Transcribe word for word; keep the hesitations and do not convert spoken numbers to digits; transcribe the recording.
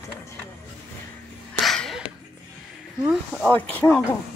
Oh, I can't.